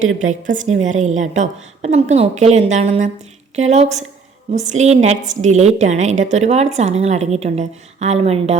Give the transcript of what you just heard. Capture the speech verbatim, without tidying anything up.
ഒരു ബ്രേക്ക്ഫാസ്റ്റിന് വേറെ ഇല്ല കേട്ടോ. അപ്പം നമുക്ക് നോക്കിയാലോ എന്താണെന്ന്. കെലോഗ്സ് മുസ്ലി നട്ട്സ് ഡിലൈറ്റ് ആണ്. ഇതിന്റെ അകത്ത് ഒരുപാട് സാധനങ്ങൾ അടങ്ങിയിട്ടുണ്ട്. ആൽമണ്ട്.